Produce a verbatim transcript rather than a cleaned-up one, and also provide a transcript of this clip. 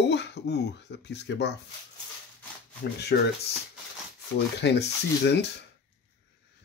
Ooh, that piece came off. Make sure it's fully kind of seasoned.